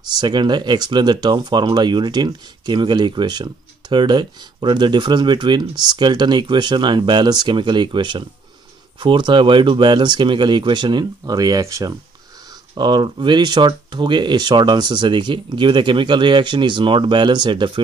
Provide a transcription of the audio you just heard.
Second है explain the term formula unit in chemical equation. Third है what are the difference between skeleton equation and balance chemical equation. Fourth है why do balance chemical equation in reaction. और very short हो गए, ये short answer से देखिए। Give the chemical reaction is not balance at the.